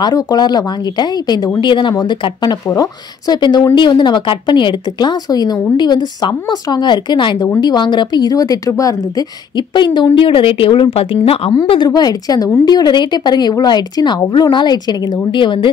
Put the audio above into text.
ஆர்வ கோளாறுல வாங்கிட்டேன். இப்போ இந்த உண்டியை தான் நம்ம வந்து கட் பண்ண போகிறோம். ஸோ இப்போ இந்த உண்டியை வந்து நம்ம கட் பண்ணி எடுத்துக்கலாம். ஸோ இந்த உண்டி வந்து செம்ம ஸ்ட்ராங்காக இருக்குது. நான் இந்த உண்டி வாங்குறப்ப 28 ரூபாய் இருந்தது. இப்போ இந்த உண்டியோட ரேட் எவ்வளோன்னு பார்த்தீங்கன்னா 50 ரூபாய் ஆயிடுச்சு. அந்த உண்டியோட ரேட்டே பாருங்கள் எவ்வளோ ஆயிடுச்சு. நான் அவ்வளோ நாள் ஆயிடுச்சு எனக்கு இந்த உண்டியை வந்து.